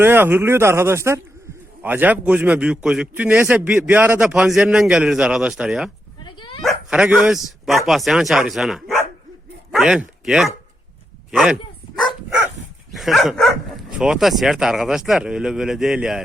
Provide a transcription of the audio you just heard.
Buraya hırlıyordu arkadaşlar. Acayip gözüme büyük gözüktü. Neyse bir arada panzerinden geliriz arkadaşlar ya. Karagöz. Bak bak sana çağırıyor sana. Gel gel. Gel. Çok da sert arkadaşlar. Öyle böyle değil yani.